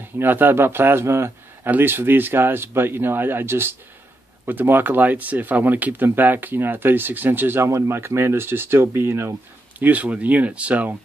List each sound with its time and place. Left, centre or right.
0.0 s speech: right
7.6 s speech: right
9.8 s speech: right